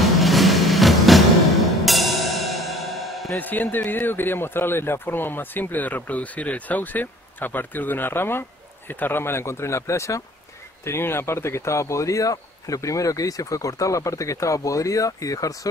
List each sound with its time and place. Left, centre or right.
0.0 s vehicle: centre
1.9 s music: centre
3.3 s a man's voice: left
10.9 s a man's voice: left